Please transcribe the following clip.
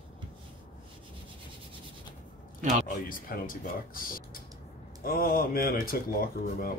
Yeah. I'll use Penalty Box. Oh man, I took Locker Room out.